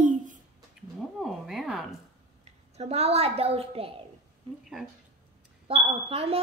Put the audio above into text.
Oh, man. So I want those berries. Okay. But